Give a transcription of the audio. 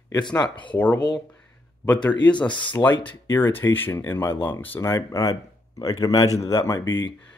It's not horrible, but there is a slight irritation in my lungs. And I can imagine that that might be